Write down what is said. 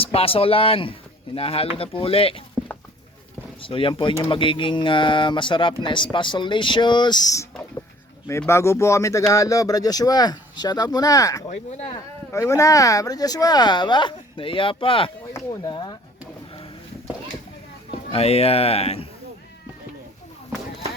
Pasolan. Hinahalo na po uli. So yan po yung magiging masarap na Espasol-licious. May bago po kami tagahalo, Bro Joshua. Shout out muna. Okay muna. Okay muna, Bro Joshua. Ba? Naiya pa. Okay muna. Ayan.